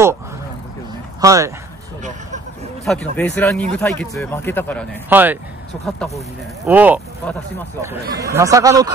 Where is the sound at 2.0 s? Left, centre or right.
Right.